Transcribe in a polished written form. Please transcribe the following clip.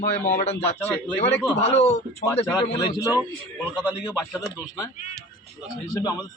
ভাবে মোহামেডান যাচ্ছে, এবার একটু ভালো ছন্দে বাচ্চারা ফিরবে মনে খেলেছিল হচ্ছে। কলকাতা লিগে, বাচ্চাদের দোষ নয়, তো সেই হিসেবে আমাদের।